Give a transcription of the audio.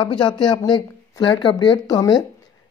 भी चाहते हैं अपने फ्लैट का अपडेट तो हमें।